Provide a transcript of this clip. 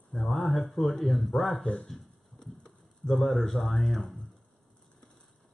Now I have put in bracket the letters I am.